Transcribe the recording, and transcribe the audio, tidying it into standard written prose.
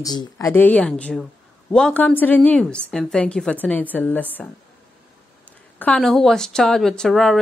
Adeyanju. Welcome to the news and thank you for tuning in to listen. Kanu, who was charged with terrorism.